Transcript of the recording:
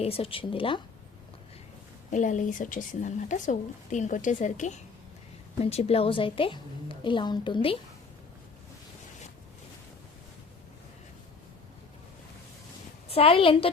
Lay's వచ్చింది, ఇలా ఇలా లేస్ వచ్చేసింది అనమాట. సో దీనికి వచ్చేసరికి మంచి బ్లౌజ్ అయితే ఇలా ఉంటుంది. శారీ లెంత్.